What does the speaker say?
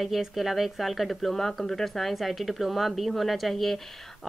इसके अलावा 1 साल का diploma computer science IT diploma भी होना चाहिए।